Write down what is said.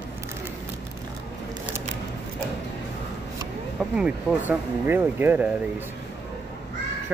Hoping we pull something really good out of these.